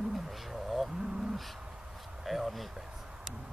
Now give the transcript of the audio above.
Jo. Nejhodný pes.